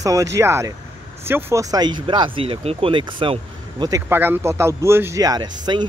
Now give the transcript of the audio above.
São a diária. Se eu for sair de Brasília com conexão, vou ter que pagar no total duas diárias, R$ 100.